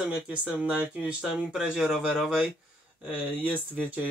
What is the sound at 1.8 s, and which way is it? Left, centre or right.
Speech, centre.